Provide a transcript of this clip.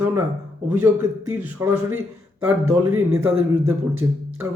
না, অভিযোগের তীর সরাসরি তার দলেরই নেতাদের বিরুদ্ধে পড়ছে। কারণ।